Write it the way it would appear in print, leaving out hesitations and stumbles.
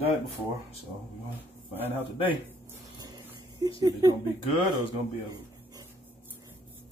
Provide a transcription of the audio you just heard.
Done it before, so we're gonna find out today. See if it's gonna be good or it's gonna be a.